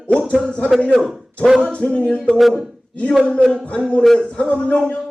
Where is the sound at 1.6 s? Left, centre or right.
Left.